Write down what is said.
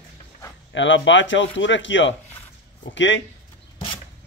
Ela bate a altura aqui, ó. Ok?